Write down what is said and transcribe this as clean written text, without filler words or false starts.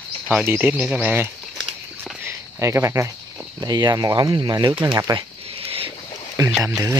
Thôi đi tiếp nữa các bạn ơi. Đây các bạn ơi, đây một ống nhưng mà nước nó ngập rồi. Mình thăm thử.